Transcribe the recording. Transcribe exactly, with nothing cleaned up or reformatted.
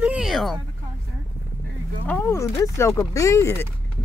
Damn. The car, sir. There you go. Oh, this joker big.